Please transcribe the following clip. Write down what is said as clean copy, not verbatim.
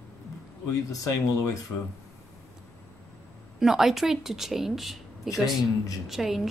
Were you the same all the way through? No, I tried to change because Change.